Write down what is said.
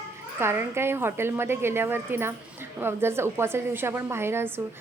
कारण काय, हॉटेलमध्ये गेल्यावरती ना, जर उपवासाच्या दिवशी आपण बाहेर असू.